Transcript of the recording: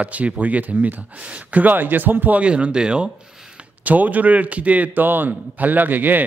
같이 보이게 됩니다. 그가 이제 선포하게 되는데요. 저주를 기대했던 발락에게.